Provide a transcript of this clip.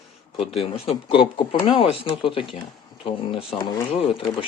Подивимось. Ну, коробка пом'ялась, ну то таке. То не саме важливе, треба.